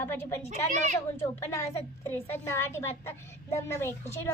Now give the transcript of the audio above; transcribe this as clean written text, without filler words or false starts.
5 45, 9 6 54, 9 7 63, 9 8 72, 9 9 81.